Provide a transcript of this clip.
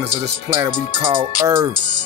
Of this planet we call Earth.